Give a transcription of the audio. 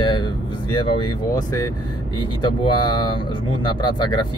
Zwiewał jej włosy i to była żmudna praca grafika.